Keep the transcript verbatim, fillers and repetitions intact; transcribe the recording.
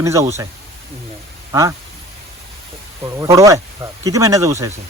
ऊस आहे? हा, खोडवा आहे. किती महिन्याचा ऊस आहे सर?